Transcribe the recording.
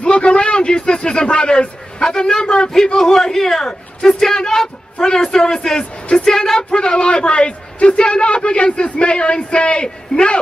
Look around you, sisters and brothers, at the number of people who are here to stand up for their services, to stand up for their libraries, to stand up against this mayor and say, no.